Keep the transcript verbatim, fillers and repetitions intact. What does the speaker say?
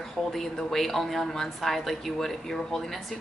Holding the weight only on one side like you would if you were holding a suitcase.